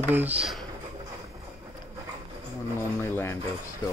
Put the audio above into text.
One lonely Lando still.